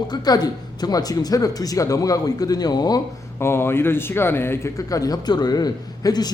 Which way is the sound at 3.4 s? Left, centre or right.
Left.